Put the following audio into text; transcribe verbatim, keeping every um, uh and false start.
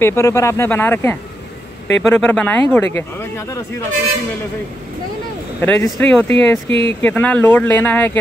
Paper vapour आपने बना रखे हैं? पेपर वेपर बनाए हैं घोड़े के? हमें क्या था रसीद आती है इसी मेले से ही। रजिस्ट्री होती है इसकी, कितना लोड लेना है।